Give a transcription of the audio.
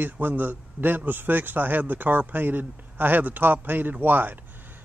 When the dent was fixed, I had the car painted, I had the top painted white.